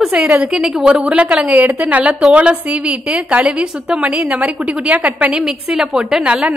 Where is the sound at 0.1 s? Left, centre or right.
Centre.